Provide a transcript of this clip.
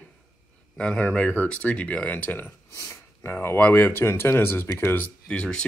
900 megahertz 3 dBi antenna. Now, why we have two antennas is because these